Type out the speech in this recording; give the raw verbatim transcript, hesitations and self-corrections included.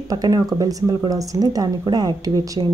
పక్కనే ఒక bell symbol కూడా వస్తుంది, దాన్ని కూడా యాక్టివేట్ చేయండి.